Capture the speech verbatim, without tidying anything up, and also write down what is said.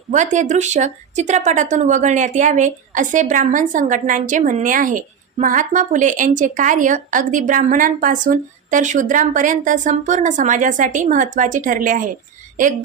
व ते दृश्य चित्रपटातून वगळण्यात यावे, असे ब्राह्मण संघटनांचे म्हणणे आहे. महात्मा फुले यांचे कार्य अगदी ब्राह्मणांपासून तर शूद्रांपर्यंत संपूर्ण समाजासाठी महत्त्वाचे ठरले आहे. एक.